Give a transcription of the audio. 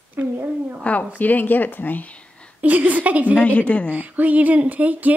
I'm giving you all this stuff. Oh, you didn't give it to me. Yes, I did. No, you didn't. Well, you didn't take it.